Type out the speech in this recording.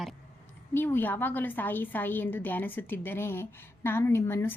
ನೀವು ಯಾವಾಗಲೂ ಸಾಯಿ ಸಾಯಿ ಎಂದು ಧ್ಯಾನಿಸುತ್ತಿದ್ದರೆ ನಾನು ನಿಮ್ಮನ್ನು.